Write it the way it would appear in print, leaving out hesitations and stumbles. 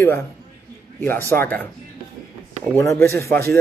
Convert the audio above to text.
Y la saca. Algunas veces es fácil.